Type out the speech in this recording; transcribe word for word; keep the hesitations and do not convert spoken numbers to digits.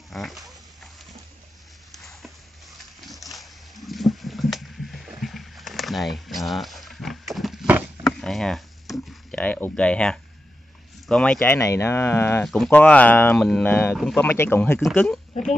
Đó. Này đó. Đấy ha. Trái ok ha. Có mấy trái này nó cũng có, mình cũng có mấy trái còn hơi cứng cứng.